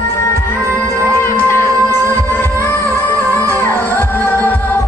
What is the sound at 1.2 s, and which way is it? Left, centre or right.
Music, left.